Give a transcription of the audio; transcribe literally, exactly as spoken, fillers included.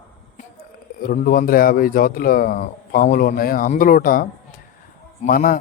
రెండు వందల యాభై జాతుల పాములు ఉన్నాయి. అందులోట మన.